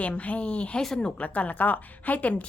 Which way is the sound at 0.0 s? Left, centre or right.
Left.